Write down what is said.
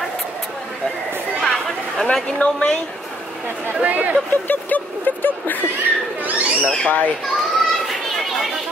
อันนากินนมไหม จุ๊บจุ๊บจุ๊บจุ๊บจุ๊บจุ๊บ หนังไฟ